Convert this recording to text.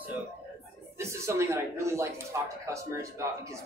So this is something that I really like to talk to customers about because